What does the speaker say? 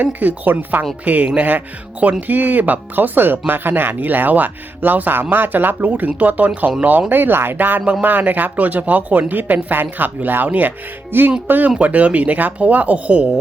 นั่นคือคนฟังเพลงนะฮะ คนที่แบบเขาเสิร์ฟมาขนาดนี้แล้วอ่ะ เราสามารถจะรับรู้ถึงตัวตนของน้องได้หลายด้านมากๆนะครับ โดยเฉพาะคนที่เป็นแฟนคลับอยู่แล้วเนี่ย ยิ่งปลื้มกว่าเดิมอีกนะครับ เพราะว่าโอ้โห